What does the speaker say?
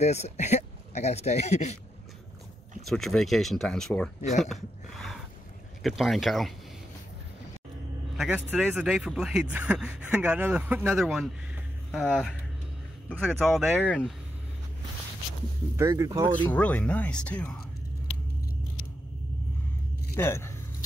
This, I gotta stay. That's what your vacation time's for. Yeah. Good find, Kyle. I guess today's the day for blades. I got another one. Looks like it's all there and very good quality. Looks really nice too. Good.